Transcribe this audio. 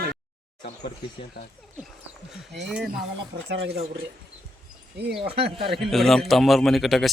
ಸಂಪರ್ಕಿಸಿ ಅಂತ. ಏ, ನಾವೆಲ್ಲ ಪ್ರಚಾರ ಆಗಿದಾವ ಬಿಡ್ರಿ. ಇದು ನಮ್ಮ ತಮ್ಮರ ಮನೆ ಕಟ್ಟಕ.